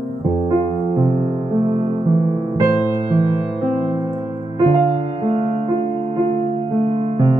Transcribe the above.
(no speech)